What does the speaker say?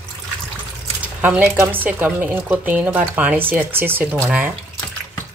हमने कम से कम इनको 3 बार पानी से अच्छे से धोना है।